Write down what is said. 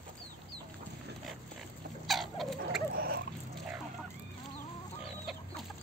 (no speech)